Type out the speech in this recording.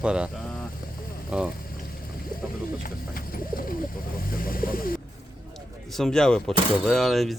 Para. O. Ta wyloteczka jest fajna. Ta wylotka jest bardzo ładna. Są białe pocztowe, ale widzę.